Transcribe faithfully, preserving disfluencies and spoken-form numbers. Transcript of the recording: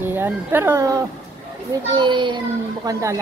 Yan. Pero within Bucandala.